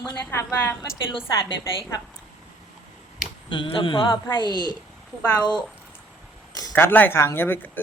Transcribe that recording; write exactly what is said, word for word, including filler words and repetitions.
มึงนะครับว่ามันเป็นรสชาติแบบใดครับ อืม ต้องขออภัยผู้เบา กัดไล่คางอย่าไป